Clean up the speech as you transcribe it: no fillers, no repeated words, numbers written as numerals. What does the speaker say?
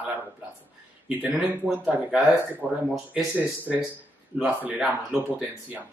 A largo plazo. Y tener en cuenta que cada vez que corremos, ese estrés lo aceleramos, lo potenciamos.